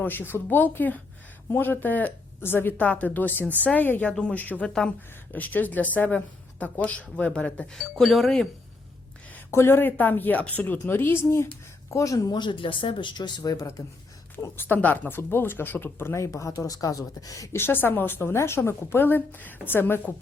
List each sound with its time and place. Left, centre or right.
0.0 s speech: left
4.1 s speech: centre
9.5 s speech: left
11.9 s speech: left
12.3 s speech: left
14.5 s speech: left
17.6 s speech: left